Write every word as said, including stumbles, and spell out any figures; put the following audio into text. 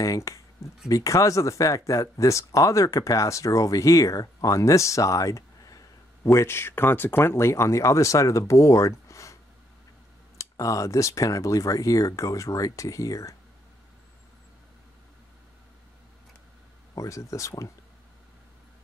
Because of the fact that this other capacitor over here on this side, which consequently on the other side of the board, uh, this pin I believe right here goes right to here. Or is it this one?